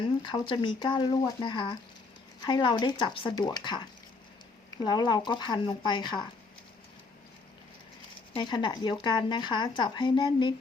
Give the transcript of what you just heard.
เขาจะมีก้านลวดนะคะ ให้เราได้จับสะดวกค่ะ แล้วเราก็พันลงไปค่ะ ในขณะเดียวกันนะคะ จับให้แน่นนิด